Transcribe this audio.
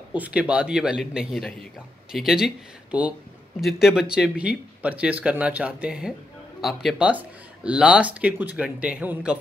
उसके बाद ये वैलिड नहीं रहेगा। ठीक है जी, तो जितने बच्चे भी परचेज़ करना चाहते हैं, आपके पास लास्ट के कुछ घंटे हैं, उनका।